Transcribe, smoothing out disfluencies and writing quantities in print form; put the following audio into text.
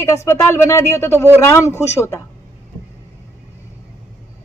एक अस्पताल बना दिए होते तो वो राम खुश होता।